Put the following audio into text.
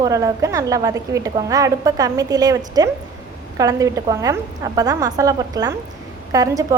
ஓரளவுக்கு நல்லா வதக்கி விட்டுக்கோங்க. அடுப்பை கம்மி தீயிலே வச்சுட்டு கலந்து விட்டுக்கோங்க. அப்போ தான் மசாலா பொருட்கள்லாம் கரிஞ்சு.